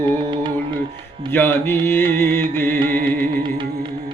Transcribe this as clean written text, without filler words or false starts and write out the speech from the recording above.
জানিয়ে দে।